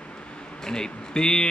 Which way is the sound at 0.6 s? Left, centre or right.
Centre.